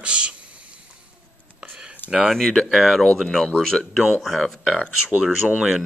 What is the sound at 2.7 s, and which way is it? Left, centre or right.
Speech, centre.